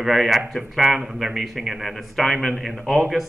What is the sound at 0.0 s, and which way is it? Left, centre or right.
Speech, centre.